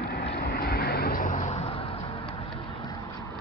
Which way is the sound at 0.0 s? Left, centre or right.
Left.